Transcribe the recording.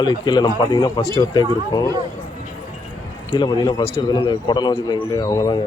கீழே நம்ம பார்த்தீங்கன்னா ஃபஸ்ட்டு ஒரு தேக்கு இருக்கும். கீழே பார்த்தீங்கன்னா ஃபஸ்ட்டு எடுத்தோன்னா இந்த குடம்லாம் வச்சுருந்தாங்களே அவங்க தாங்க.